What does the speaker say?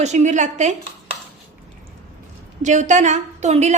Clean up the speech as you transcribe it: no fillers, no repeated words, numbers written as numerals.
कोशिंबीर लागते. जेवताना तोंडी.